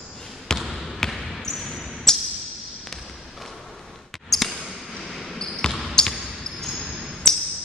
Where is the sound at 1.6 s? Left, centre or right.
Centre.